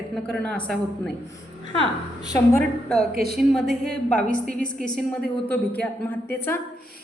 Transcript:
प्रयत्न करणं असा होत नाही. हां, 100 केशींमध्ये हे 22-23 केसींमध्ये होतो भिके आत्महत्येचा.